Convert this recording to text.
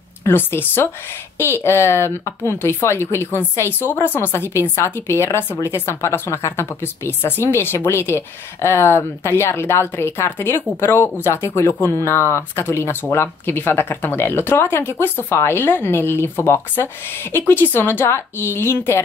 Lo stesso. E appunto i fogli, quelli con 6 sopra, sono stati pensati per se volete stamparla su una carta un po' più spessa. Se invece volete tagliarle da altre carte di recupero, usate quello con una scatolina sola che vi fa da carta modello. Trovate anche questo file nell'info box e qui ci sono già gli interni.